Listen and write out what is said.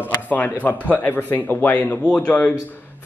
I find if I put everything away in the wardrobes,